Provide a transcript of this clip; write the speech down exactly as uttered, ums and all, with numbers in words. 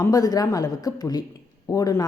ஐம்பது கிராம் அளவுக்கு புளி, ஓடு.